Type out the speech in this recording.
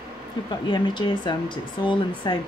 You've got your images and it's all in the same